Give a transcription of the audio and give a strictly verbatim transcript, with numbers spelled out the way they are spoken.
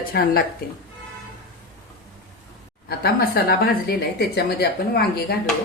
छान लागते. आता मसाला भाजलेला आहे, त्याच्यामध्ये आपण वांगे घालूया.